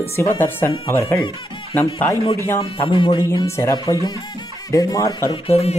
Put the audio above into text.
சிவதர்சன் அவர்கள் நம் தாய்மொழியாம் தமிழ்மொழியின் சிறப்பையும் டென்மார்க் அருட்பெருந்து.